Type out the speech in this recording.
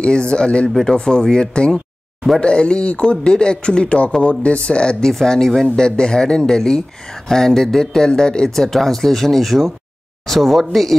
Is a little bit of a weird thing. But LeEco did actually talk about this at the fan event that they had in Delhi, and they did tell that it's a translation issue. So what the